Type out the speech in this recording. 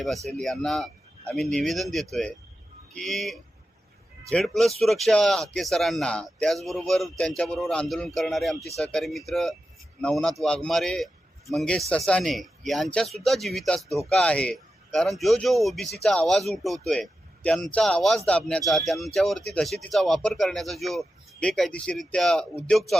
असेल यांना आम्ही निवेदन देतोय की Z+ सुरक्षा हाके सरांना, त्याचबरोबर त्यांच्याबरोबर आंदोलन करणारे आमचे सहकारी मित्र नवनाथ वाघमारे, मंगेश ससाने यांच्यासुद्धा जीवितास धोका आहे. कारण जो जो ओबीसीचा आवाज उठवतोय त्यांचा आवाज दाबण्याचा, त्यांच्यावरती दहशतीचा वापर करण्याचा जो बेकायदेशीररित्या उद्योग चालू.